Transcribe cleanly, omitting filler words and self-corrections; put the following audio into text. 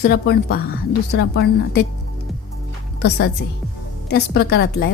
दुसरा पण पहा, दुसरा पण ते तसाच आहे, त्याच प्रकारातला आहे.